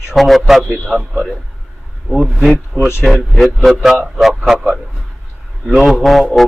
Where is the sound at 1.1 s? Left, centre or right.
Centre.